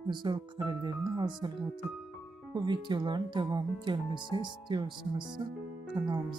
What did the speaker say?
özel karelerini hazırladık. Bu videoların devamı gelmesini istiyorsanız kanalımıza